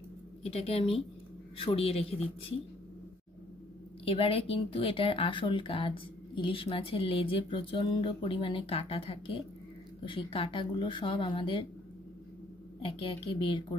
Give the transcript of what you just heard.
এটাকে আমি সরিয়ে রেখে দিচ্ছি। এবারে কিন্তু এটার আসল কাজ, ইলিশ মাছের লেজে প্রচণ্ড পরিমাণে কাঁটা থাকে, তো সেই কাঁটাগুলো সব আমাদের একে একে বের করে।